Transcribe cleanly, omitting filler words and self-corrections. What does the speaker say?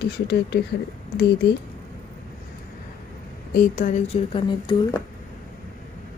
টিস্যুটা একটু এখানে দিয়ে দিই। এই তো আরেক জোড় কানের দুল।